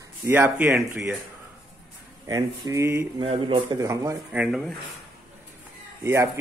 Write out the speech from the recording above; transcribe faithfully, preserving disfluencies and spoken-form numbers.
ये आपकी एंट्री है। एंट्री मैं अभी लौट के दिखाऊंगा एंड में। ये आपकी।